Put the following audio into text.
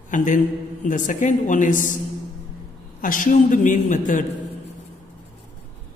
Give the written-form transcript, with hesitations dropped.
And then the second one is assumed mean method.